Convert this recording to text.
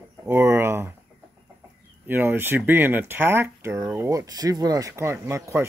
Or, you know, is she being attacked or what? See what I'm not quite.